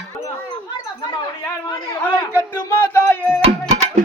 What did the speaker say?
அலை கட்டுமா தாயே.